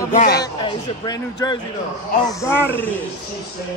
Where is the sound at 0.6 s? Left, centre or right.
Centre.